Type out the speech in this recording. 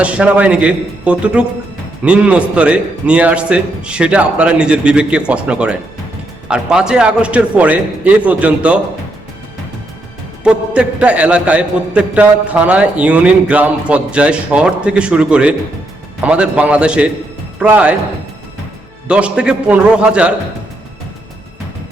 সেনাবাহিনীকে কতটুক নিম্ন স্তরে নিয়ে আসছে সেটা আপনারা নিজের বিবেককে প্রশ্ন করেন। আর 5ই আগস্টের পরে এ পর্যন্ত প্রত্যেকটা এলাকায়, প্রত্যেকটা থানায়, ইউনিয়ন, গ্রাম পর্যায়ে, শহর থেকে শুরু করে আমাদের বাংলাদেশে প্রায় 10 থেকে 15 হাজার।